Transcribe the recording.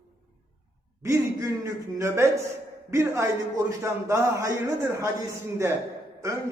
Bir günlük nöbet bir aylık oruçtan daha hayırlıdır hadisinde.